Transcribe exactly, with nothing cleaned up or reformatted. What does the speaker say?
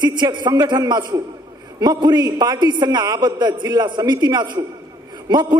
शिक्षक सङ्गठनमा छु, म कुनै पार्टीसँग आबद्ध जिल्ला समितिमा छु, म।